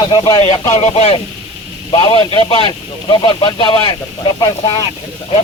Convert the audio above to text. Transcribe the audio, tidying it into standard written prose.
रुपये, 51 रुपये, 52, 53, 54, 55, 56, 60.